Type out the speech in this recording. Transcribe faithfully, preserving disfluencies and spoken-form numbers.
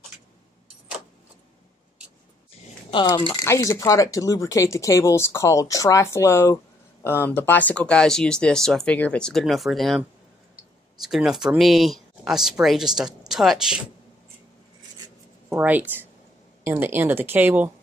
Um, I use a product to lubricate the cables called TriFlow. Um, the bicycle guys use this, so I figure if it's good enough for them, it's good enough for me. I spray just a touch right in the end of the cable.